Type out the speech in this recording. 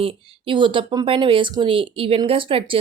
ఈ ఊతప్పం పైన వేసుకుని ఈవెన్గా స్ప్రెడ్.